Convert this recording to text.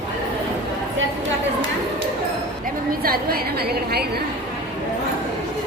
त्या तू जातेस ना? नाही, मग मी चालू आहे ना, माझ्याकडे आहे ना.